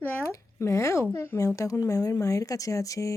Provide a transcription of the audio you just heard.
ম্যাও। ম্যাও তো এখন ম্যাওয়ের মায়ের কাছে আছে।